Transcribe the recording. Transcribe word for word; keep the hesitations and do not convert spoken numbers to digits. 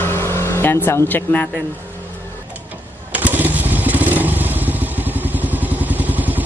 Yan, sound check natin.